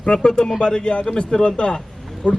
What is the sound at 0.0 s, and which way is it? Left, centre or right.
A man's voice, left.